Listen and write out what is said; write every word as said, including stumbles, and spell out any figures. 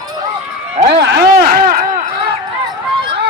ఆ, ఆ.